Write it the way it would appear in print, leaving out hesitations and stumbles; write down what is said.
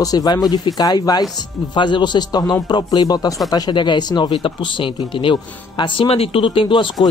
Você vai modificar e vai fazer você se tornar um pro play, botar sua taxa de HS 90%, entendeu? Acima de tudo tem duas coisas.